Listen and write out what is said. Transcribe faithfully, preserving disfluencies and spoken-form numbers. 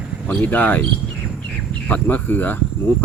ตอนนี้ได้ ผัดมะเขือหมู